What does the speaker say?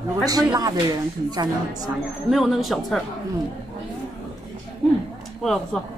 如果吃辣的人，肯定蘸着很香。没有那个小刺儿。味道不错。